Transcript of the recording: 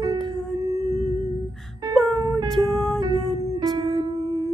Thần, bao cho nhân trần.